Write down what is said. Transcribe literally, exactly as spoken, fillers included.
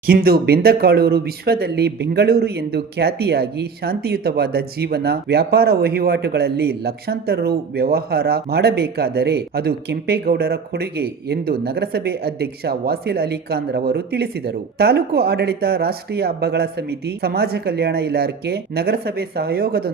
ಇಂದು ಬೆಂದಕಾಳೂರು ವಿಶ್ವದಲ್ಲಿ ಬೆಂಗಳೂರು ಎಂದು ಖ್ಯಾತಿಯಾಗಿ ಶಾಂತಿಯುತವಾದ ಜೀವನ, ವ್ಯಾಪಾರ ವಹಿವಾಟುಗಳಲ್ಲಿ ಲಕ್ಷಾಂತರ ರು ವ್ಯವಹಾರ ಮಾಡಬೇಕಾದರೆ ಅದು ಕೆಂಪೇಗೌಡರ ಕೊಡುಗೆ ಎಂದು ನಗರಸಭೆ ಅಧ್ಯಕ್ಷ ವಾಸಿಲ್ ಅಲಿಖಾನ್ ರವರು ತಿಳಿಸಿದರು. ತಾಲೂಕು ಆಡಳಿತ, ರಾಷ್ಟ್ರೀಯ ಹಬ್ಬಗಳ ಸಮಿತಿ, ಸಮಾಜ ಕಲ್ಯಾಣ ಇಲಾಖೆ, ನಗರಸಭೆ ಸಹಯೋಗದೊಂದಿಗೆ.